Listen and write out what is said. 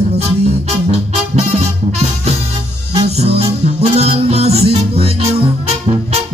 Yo soy un alma sin dueño.